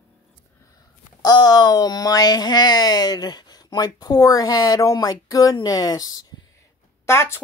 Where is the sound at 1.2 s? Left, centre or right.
Left.